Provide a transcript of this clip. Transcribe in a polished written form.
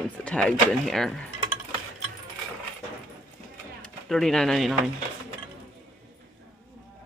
The tags in here. $39.99.